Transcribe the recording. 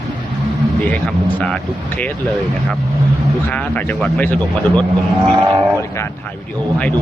ดีให้คำปรึกษาทุกเคสเลยนะครับ ลูกค้าต่างจังหวัดไม่สะดวกมาดูรถผมมีบริการถ่ายวิดีโอให้ดู